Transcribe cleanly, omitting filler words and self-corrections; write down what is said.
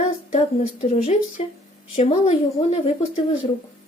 Так насторожився, що мало його не випустив із рук.